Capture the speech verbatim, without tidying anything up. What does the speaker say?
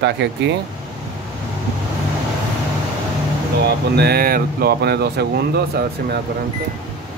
Aquí. Lo voy a poner, lo voy a poner dos segundos, a ver si me da corriente.